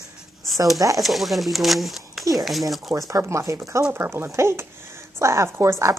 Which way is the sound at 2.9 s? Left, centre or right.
Right.